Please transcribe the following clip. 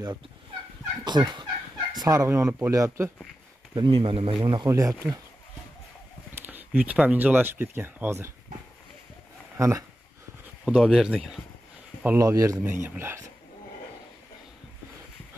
Sariq yonib qolyapti. Bilmayman nimaga unaqa bo'lyapti. YouTube ham injiqlashib ketgan hozir. Ana Xudo berdi. Alloh berdi menga bularni.